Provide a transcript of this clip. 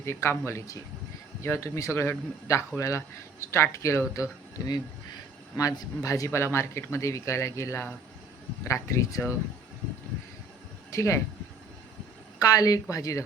ते कामवालीची. जेव्हा तुम्ही सगळं दाखवायला स्टार्ट केलं होतं, तुम्ही भाजीपाला मार्केटमध्ये विकायला गेला रात्रीचं, ठीक आहे. काल एक भाजी.